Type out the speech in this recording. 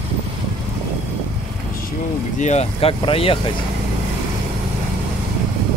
Ищу, где, как проехать.